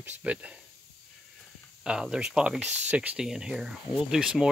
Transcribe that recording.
But there's probably 60 in here. We'll do some more.